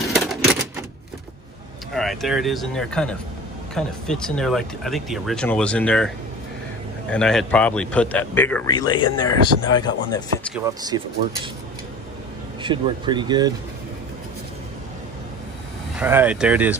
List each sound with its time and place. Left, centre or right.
0.1 s typewriter: centre
2.0 s speech: centre
10.7 s speech: centre
12.6 s speech: centre
16.0 s speech: centre